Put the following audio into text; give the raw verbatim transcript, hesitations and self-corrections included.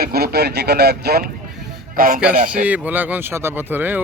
গ্রুপের যে কোনো একজন আজকে কাউন্টারে আসেন। আসছি ভোলাগঞ্জ সাদা পাথরে।